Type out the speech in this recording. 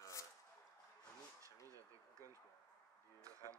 Ze hebben niet een dikke guns meer. Die gaan.